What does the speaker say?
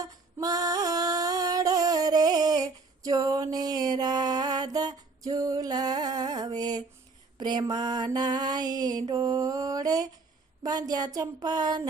માળ રે, જોને રાધા ઝુલાવે. પ્રેમના ડોળે બાંધ્યા ચંપાના.